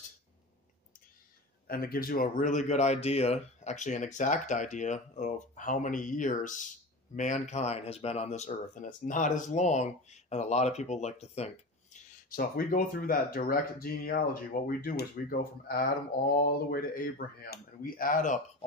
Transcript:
And it gives you a really good idea, actually an exact idea, of how many years mankind has been on this earth. And it's not as long as a lot of people like to think. So if we go through that direct genealogy, what we do is we go from Adam all the way to Abraham, and we add up